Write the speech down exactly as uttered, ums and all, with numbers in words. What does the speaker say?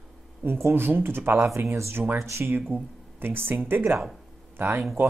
Um conjunto de palavrinhas de um artigo, tem que ser integral, tá?